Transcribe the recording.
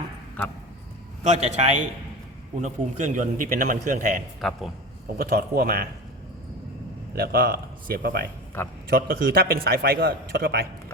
ครับ ก็จะใช้อุณหภูมิเครื่องยนต์ที่เป็นน้ำมันเครื่องแทน ครับผม ผมก็ถอดขั้วมา แล้วก็เสียบเข้าไป ครับ ช็อตก็คือถ้าเป็นสายไฟก็ช็อตเข้าไป